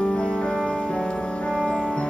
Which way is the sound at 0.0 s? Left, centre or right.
Left.